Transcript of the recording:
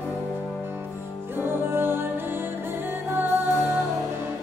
You're our living hope.